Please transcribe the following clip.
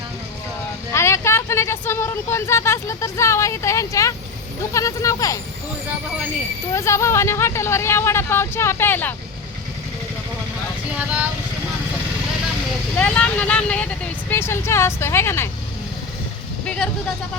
आणि या कारखान्याच्या समोरून कोण जात असलं तर जावा इथं. ह्यांच्या दुकानाचं नाव काय? तुळजा भवानी. तुळजा भवानी हॉटेलवर या वडापाव चहा प्यायला. चहाला आयुष्य माणसं लय लांब येते. लय लांब ना लांब येते ते. स्पेशल चहा असतो, है का नाही? बिगर दुधाचा.